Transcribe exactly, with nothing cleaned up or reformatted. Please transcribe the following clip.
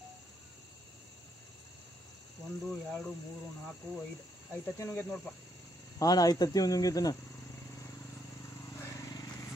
ಒಂದು ಎರಡು ಮೂರು ನಾಲ್ಕು ಐದು ಐದು ತತ್ತಿ ನುಂಗೈತೆ ನೋಡಪ್ಪ. ಹಾಂ ಅಣ್ಣ, ಐದು ತತ್ತಿ ನುಂಗೈತಣ್ಣ.